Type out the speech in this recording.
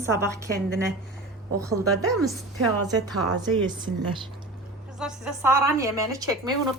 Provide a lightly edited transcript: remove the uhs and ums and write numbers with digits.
Sabah kendine okulda, değil mi? Taze taze yesinler. Kızlar, size Saran yemeğini çekmeyi unuttum.